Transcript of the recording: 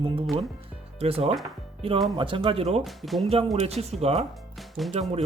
구멍 부분. 그래서 이런 마찬가지로 이 공작물의 치수가 공작물의